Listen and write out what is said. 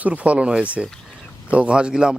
প্রচুর ফলন হয়েছে। তো ঘাসগুলো আমরা।